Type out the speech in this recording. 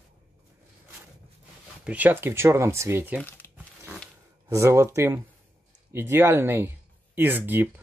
Перчатки в черном цвете, с золотым. Идеальный изгиб.